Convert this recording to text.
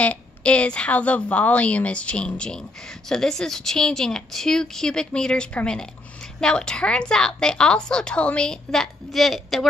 Is how the volume is changing. So this is changing at 2 cubic meters per minute. Now it turns out they also told me that we're